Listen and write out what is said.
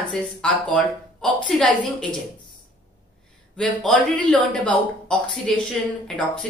Are called oxidizing agents. We have already learned about oxidation and oxidation.